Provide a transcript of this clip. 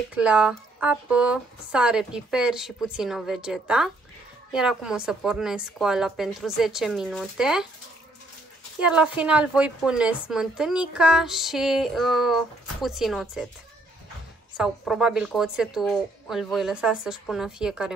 La apă, sare, piper și puțină vegeta. Iar acum o să pornesc oala pentru 10 minute. Iar la final voi pune smântânica și puțin oțet. Sau probabil că oțetul îl voi lăsa să-și pună fiecare.